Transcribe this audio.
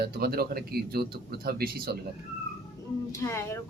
তোমাদের ওখানে কি যৌতুক প্রথা বেশি চলে নাকি? হ্যাঁ, এরকম।